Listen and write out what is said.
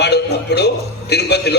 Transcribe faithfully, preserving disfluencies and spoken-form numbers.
వాడు ఉన్నప్పుడు తిరుపతిలో.